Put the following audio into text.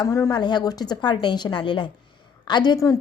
म्हणून मला ह्या गोष्टीचं फार टेन्शन आलेलं आहे. अद्वैत म्हणतो.